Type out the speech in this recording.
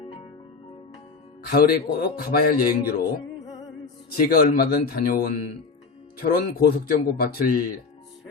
가을에 꼭 가봐야 할 여행지로 제가 얼마 전 다녀온 철원 고석정 꽃밭을.